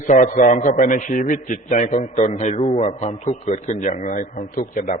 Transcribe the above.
สอดส่องเข้าไปในชีวิตจิตใจของตนให้รู้ว่าความทุกข์เกิดขึ้นอย่างไร ความทุกข์จะดับ